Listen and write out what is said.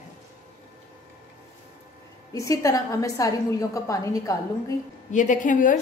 इसी तरह अब मैं सारी मूलियों का पानी निकाल लूंगी। ये देखें व्यूअर्स,